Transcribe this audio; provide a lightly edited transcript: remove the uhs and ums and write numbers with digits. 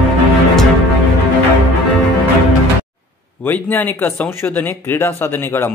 ವೈಜ್ಞಾನಿಕ ಸಂಶೋಧನೆ, ಕ್ರೀಡಾ ಸಾಧನೆಗಳ.